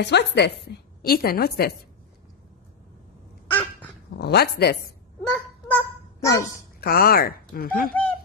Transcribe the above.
What's this? Ethan, what's this? What's this? No, car.